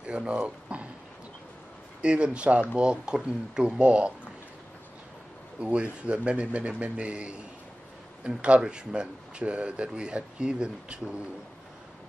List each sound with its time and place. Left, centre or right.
0.0 s a sound: centre
2.0 s speech: centre
5.6 s speech: centre